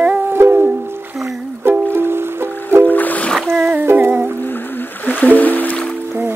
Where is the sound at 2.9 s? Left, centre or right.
Left.